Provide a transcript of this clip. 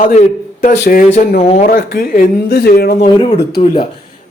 അത് ഇട്ട ശേഷം നോറക്ക് എന്ത് ചെയ്യണമെന്ന് ഒരു പിടുത്തമില്ല.